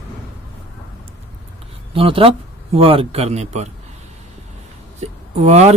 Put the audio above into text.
दोनों तरफ वर्ग करने पर, वर्ग।